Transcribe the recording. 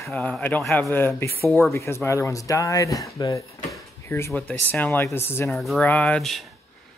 I don't have a before because my other ones died, but here's what they sound like. This is in our garage.